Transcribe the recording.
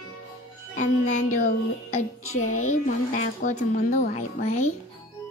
And then do a J, one backwards and one the right way.